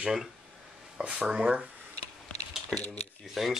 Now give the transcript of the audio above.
Of firmware. You're going to need a few things.